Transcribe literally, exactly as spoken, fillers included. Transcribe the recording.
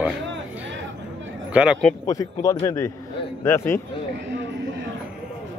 O cara compra e depois fica com dó de vender. Não é assim?